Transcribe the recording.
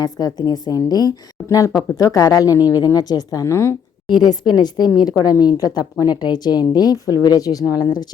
తినేసేయండి. పుట్నాల పప్పుతో కారాలు నేను ఈ విధంగా చేస్తాను. ఈ రెసిపీ నచ్చితే మీరు కూడా మీ ఇంట్లో తప్పకుండా ట్రై చేయండి. ఫుల్ వీడియో చూసిన వాళ్ళందరికీ.